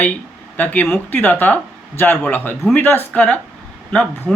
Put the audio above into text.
তাকে মুক্তিদাতা জার বলা হয়। ভূমিদাস কারা? না,